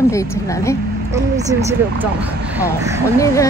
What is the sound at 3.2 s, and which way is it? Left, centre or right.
Speech, centre.